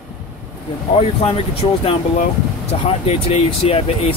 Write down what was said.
You have all your climate controls down below. It's a hot day today. You see I have the